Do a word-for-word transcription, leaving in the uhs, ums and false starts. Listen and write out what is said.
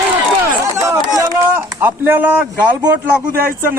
आपल्याला आपल्याला गालबोट लागू द्यायचं.